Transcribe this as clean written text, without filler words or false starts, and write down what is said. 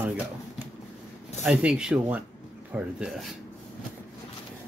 Go. I think she'll want part of this.